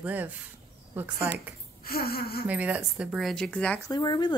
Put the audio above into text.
Live, looks like. Maybe that's the bridge exactly where we live.